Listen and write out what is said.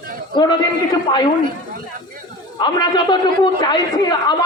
কোনোদিন কিছু পাইওনি। আমরা যতটুকু চাইছি।